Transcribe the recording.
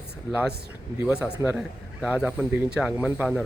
Last दिवस असणार आहे. तर आज आपण देवींचे आगमन पाहणार.